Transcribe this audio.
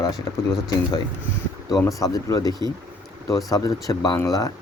সেটা প্রতি বছর চেঞ্জ হয়। তো আমরা সাবজেক্টগুলো দেখি। তো সাবজেক্ট হচ্ছে বাংলা।